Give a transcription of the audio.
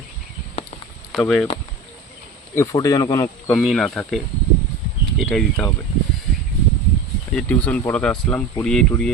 তবে এফোর্টে যেন কোনো কমি না থাকে, এটাই দিতে হবে। এই যে টিউশন পড়াতে আসলাম, পড়িয়ে টড়িয়ে।